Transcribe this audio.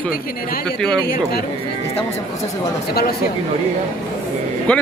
General ya tiene ya el cargo. Estamos en proceso de evaluación. ¿Cuál